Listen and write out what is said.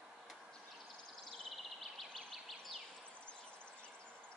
(no speech)